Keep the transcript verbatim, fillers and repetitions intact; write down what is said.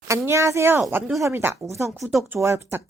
안녕하세요. 완두삼이다. 우선 구독, 좋아요 부탁.